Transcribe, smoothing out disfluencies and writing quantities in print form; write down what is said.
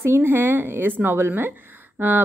Scene है इस novel में।